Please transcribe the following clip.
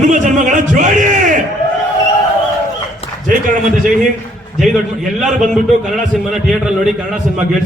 ಜನ್ಮ ಜನ್ಮಗಳ ಜೋಡಿ. ಜೈ ಕನ್ನಡ ಮತ್ತೆ ಜೈ ಹಿಂದ್, ಜೈ ದೊಡ್ಡ. ಎಲ್ಲರೂ ಬಂದ್ಬಿಟ್ಟು ಕನ್ನಡ ಸಿನಿಮಾನ ಥಿಯೇಟರ್ ನೋಡಿ, ಕನ್ನಡ ಸಿನಿಮಾ.